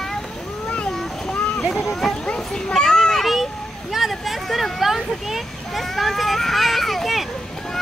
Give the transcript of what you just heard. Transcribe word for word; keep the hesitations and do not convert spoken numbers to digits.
Are we ready? Yeah, the bear's gonna bounce, okay? Let's bounce it as high as you can.